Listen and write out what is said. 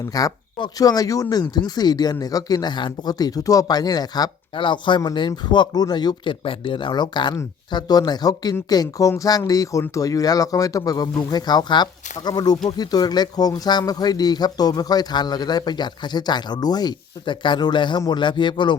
อนครับ พวกช่วงอายุ 1-4 เดือนเนี่ยก็กินอาหารปกติทั่วๆไปนี่แหละครับ แล้วเราค่อยมาเน้นพวกรุ่นอายุ 7-8 เดือนเอาแล้วกัน ถ้าตัวไหนเขากินเก่งโครงสร้างดีขนสวยอยู่แล้วเราก็ไม่ต้องไปบำรุงให้เขาครับเราก็มาดูพวกที่ตัวเล็กๆโครงสร้างไม่ค่อยดีครับโตไม่ค่อยทันเราจะได้ประหยัดค่าใช้จ่ายเราด้วยจากการดูแลข้างบนแล้วพีเอฟก็ลง